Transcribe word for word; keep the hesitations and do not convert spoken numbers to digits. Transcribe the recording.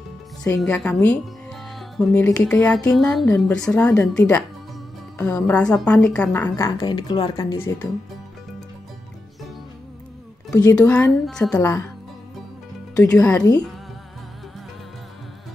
Sehingga kami memiliki keyakinan dan berserah dan tidak e, merasa panik karena angka-angka yang dikeluarkan di situ. Puji Tuhan, setelah tujuh hari.